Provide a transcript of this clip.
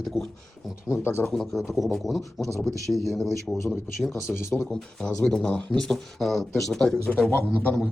Кухню. От. Ну і так, за рахунок такого балкону можна зробити ще й невеличку зону відпочинку зі столиком, з видом на місто. Теж звертаю увагу, на даному.